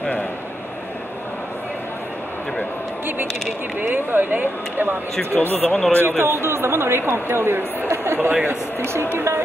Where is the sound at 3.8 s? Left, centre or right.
Right.